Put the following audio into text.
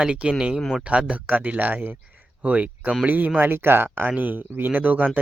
मालिकेने मोठा धक्का दिला आहे. होय, कमळी ही मालिका आणि विन दोघांत.